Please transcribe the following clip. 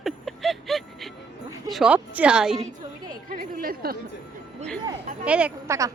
সব চাই। এই দেখ টাকা।